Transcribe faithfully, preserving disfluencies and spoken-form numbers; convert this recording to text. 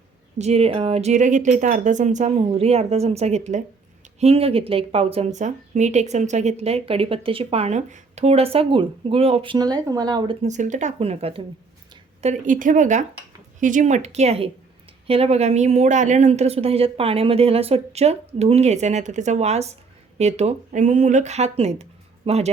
जिरे जिरं घेतलं इथं अर्धा चमचा, मोहरी अर्धा चमचा घेतलं आहे, हिंग घेतलं एक पाव चमचा, मीठ एक चमचा घेतलं आहे, कढीपत्त्याची पानं, थोडासा गूळ. गूळ ऑप्शनल आहे, तुम्हाला आवडत नसेल तर टाकू नका तुम्ही. तर इथे बघा ही जी मटकी आहे ह्याला बघा मी मोड आल्यानंतरसुद्धा ह्याच्यात पाण्यामध्ये ह्याला स्वच्छ धुवून घ्यायचं आहे, नाही तर त्याचा वास येतो आणि मग मुलं खात नाहीत भाज्या.